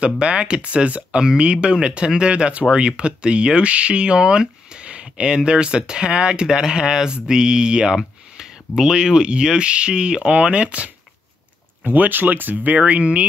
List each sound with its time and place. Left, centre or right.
0.0 s speech: right
11.8 s speech: right
12.7 s speech: right